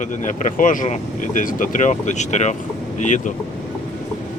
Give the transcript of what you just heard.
Годин я приходжу і десь до 3, до 4 їду.